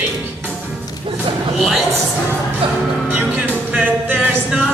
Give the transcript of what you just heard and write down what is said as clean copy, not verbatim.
What? You can bet there's not.